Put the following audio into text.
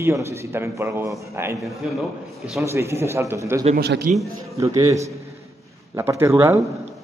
No sé si también por algo a intención, ¿no? Que son los edificios altos. Entonces vemos aquí lo que es la parte rural.